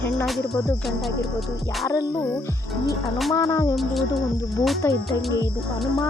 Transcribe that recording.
ಹೆಣ್ಣಾಗಿರ್ಬೋದು, ಗಂಡಾಗಿರ್ಬೋದು, ಯಾರಲ್ಲೂ ಈ ಅನುಮಾನವೆಂಬುದು ಒಂದು ಭೂತ ಇದ್ದಂಗೆ. ಇದು ಅನುಮಾನ.